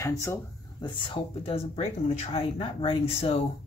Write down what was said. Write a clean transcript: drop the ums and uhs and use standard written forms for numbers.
Pencil. Let's hope it doesn't break. I'm going to try not writing so.